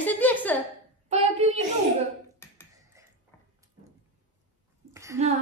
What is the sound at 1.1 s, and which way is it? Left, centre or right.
Child singing, centre.